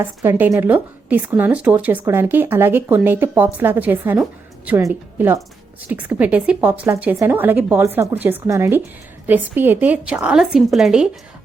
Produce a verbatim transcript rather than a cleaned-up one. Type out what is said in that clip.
కంటైనర్లో తీసుకున్నాను స్టోర్ చేసుకోవడానికి. అలాగే కొన్ని అయితే పాప్స్ లాగా చేశాను. చూడండి, ఇలా స్టిక్స్కి పెట్టేసి పాప్స్ లాగా చేశాను. అలాగే బాల్స్ లాగా కూడా చేసుకున్నానండి. రెసిపీ అయితే చాలా సింపుల్ అండి.